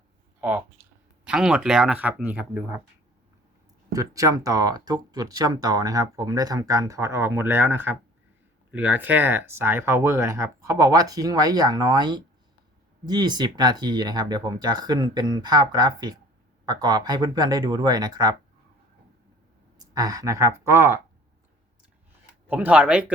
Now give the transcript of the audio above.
ออก ทั้งหมดแล้วนะครับนี่ครับดูครับ จุดเชื่อมต่อทุกจุดเชื่อมต่อนะครับ ผมได้ทำการถอดออกหมดแล้วนะครับ เหลือแค่สาย power นะครับเขาบอกว่าทิ้งไว้อย่างน้อย 20 นาทีนะครับ เดี๋ยวผมจะขึ้นเป็นภาพกราฟิกประกอบให้เพื่อนๆได้ดูด้วยนะครับ นะครับก็ ผมถอดไว้